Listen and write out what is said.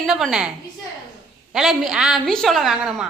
என்ன பண்ண? எல்லாம் மீஷோவில் வாங்கணுமா?